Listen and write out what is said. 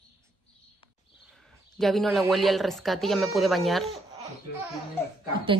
Ya vino la Welly al rescate y ya me pude bañar.